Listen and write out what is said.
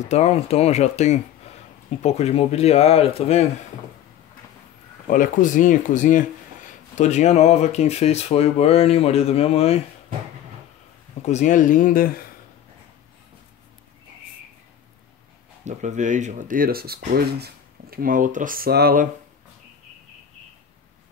Tal, então já tem um pouco de mobiliário, tá vendo? Olha a cozinha, cozinha todinha nova, quem fez foi o Bernie, o marido da minha mãe. Uma cozinha linda. Dá pra ver aí geladeira, essas coisas. Aqui uma outra sala.